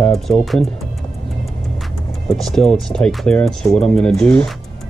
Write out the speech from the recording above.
Tabs open, but still it's tight clearance. So what I'm going to do